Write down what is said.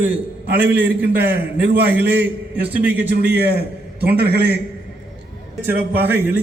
அளவில் இருக்கின்ற நிர்வாகிகளே, எஸ்டிபி கட்சியினுடைய தொண்டர்களே, சிறப்பாக.